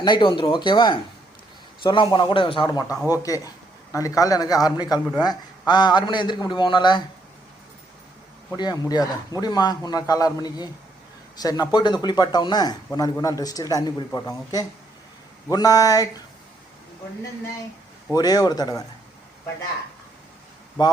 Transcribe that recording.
Night வந்துடும். ஓகேவா? சொல்லாமல் போனால் கூட இவன் சாப்பிட மாட்டான். ஓகே, நாளைக்கு காலையில் எனக்கு 6 மணிக்கு கிளம்பிடுவேன். 6 மணி எந்திரிக்க முடியுமா உன்னால்? முடியும் முடியாத? முடியுமா உன்னால் காலைல 6 மணிக்கு? சரி, நான் போயிட்டு வந்து குளிப்பாட்டோன்னே ஒரு நாளைக்கு ஒரு நாள் ரெஸ்ட் எடுத்து அண்ணி குளிப்பாட்டோம். Okay, good night. ஒரே ஒரு தடவை. படா.